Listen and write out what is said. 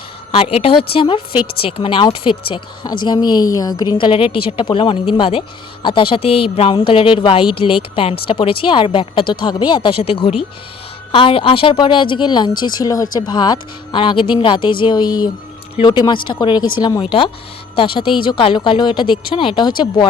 আর এটা হচ্ছে আমার ফিট চেক, মানে আউটফিট চেক। আজকে আমি এই গ্রিন কালারের টি শার্টটা পরলাম অনেকদিন বাদে, আর তার সাথে এই ব্রাউন কালারের ওয়াইড লেগ প্যান্টসটা পরেছি, আর ব্যাগটা তো থাকবেই, আর তার সাথে ঘড়ি। আর আসার পরে আজকে লাঞ্চে ছিল হচ্ছে ভাত, আর আগের দিন রাতে যে ওই লোটে মাছটা করে রেখেছিলাম ওইটা, তার সাথে এই যে কালো কালো এটা দেখছো না, এটা হচ্ছে।